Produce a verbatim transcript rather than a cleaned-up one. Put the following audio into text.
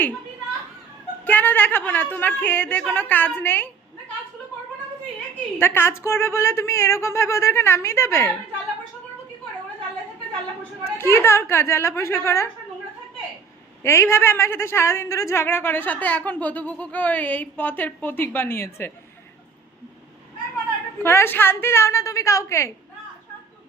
কেন দেখাবো না? তোমার খেয়ে দিয়ে কোনো কাজ নেই? কাজগুলো করবো না বুঝি? এ কি? তা কাজ করবে বলে তুমি এরকম ভাবে ওদেরকে নামিয়ে দেবে? আমি জানলা পরিষ্কার করবো কি করে? ওরা জানলায় থাকলে জানলা পরিষ্কার করা কি দরকার জানলা পরিষ্কার করা? নোংরা থাকবে। এইভাবে আমার সাথে সারাদিন ধরে ঝগড়া করে, সাথে এখন ভতুবুকুকে এই পথের পথিক বানিয়েছে। এই বাবা, একটা কোনো শান্তি দাও না তুমি কাউকে। না, শান্ত।